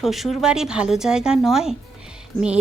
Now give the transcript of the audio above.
শ্বশুরবাড়ি ভালো জায়গা নয়। মেয়ে।